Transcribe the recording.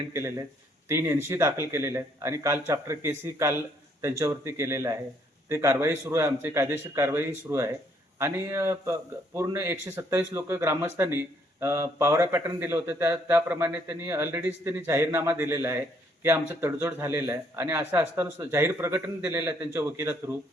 केलेले आहेत, 3 NC दाखल केलेले आहेत आणि काल चॅप्टर केसही काल त्यांच्यावरती केलेलं आहे. ते कारवाई सुरू आहे, आमची कायदेशीर कारवाई सुरू आहे. आणि पूर्ण 127 लोक ग्रामस्थांनी पावरा पॅटर्न दिलं होतं, त्याप्रमाणे त्यांनी ऑलरेडीच त्यांनी जाहीरनामा दिलेला आहे की आमचं तडजोड झालेलं आहे आणि असं असताना सुद्धा जाहीर प्रकटन दिलेलं आहे त्यांच्या वकिला थ्रू.